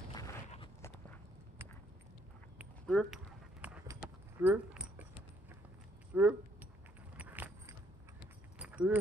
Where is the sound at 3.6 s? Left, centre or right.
Centre.